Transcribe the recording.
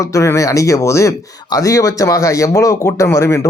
காவல்துறையினரை அணுகிய போது அதிகபட்சமாக எவ்வளவு கூட்டம் வரும் என்று.